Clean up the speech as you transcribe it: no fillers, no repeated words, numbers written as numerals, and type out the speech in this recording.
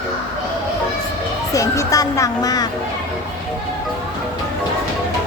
เสียงพี่ตั้นดังมาก